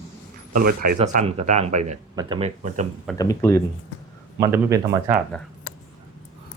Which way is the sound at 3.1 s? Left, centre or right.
Centre.